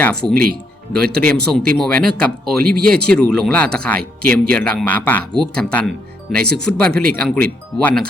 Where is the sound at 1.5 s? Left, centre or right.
Centre.